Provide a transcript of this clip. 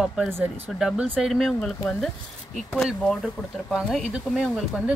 Copper zari. So double சைடுமே உங்களுக்கு வந்து ஈக்குவல் பார்டர் கொடுத்துருப்பாங்க. இதுக்குமே உங்களுக்கு வந்து.